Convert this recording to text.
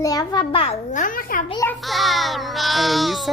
Leva balão na cabeça. É isso.